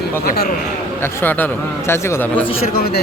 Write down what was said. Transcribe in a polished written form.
কত? 118। চাইছে কত আপনার কাছে? 25-এর কমে দেয়।